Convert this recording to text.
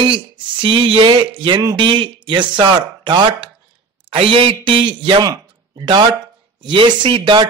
icandsr.iitm.ac.